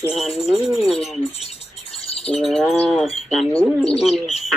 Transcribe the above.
The Minions. Yes, the Minions.